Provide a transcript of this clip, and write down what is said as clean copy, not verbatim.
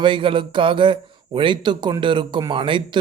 தேவைகளுக்காக உழைத்து கொண்டிருக்கும் அனைத்து.